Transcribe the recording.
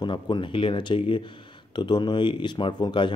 आपको नहीं लेना चाहिए। तो दोनों ही स्मार्टफोन का आज।